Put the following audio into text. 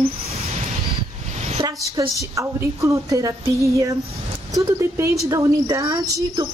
Práticas de auriculoterapia, tudo depende da unidade do